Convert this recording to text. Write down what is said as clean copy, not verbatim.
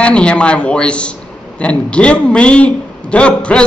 Can hear my voice, then give me the